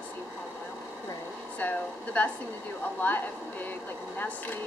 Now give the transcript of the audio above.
Seed palm oil. Right. So the best thing to do, a lot of big, like Nestle.